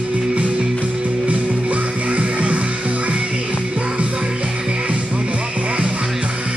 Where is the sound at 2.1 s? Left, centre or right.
Right.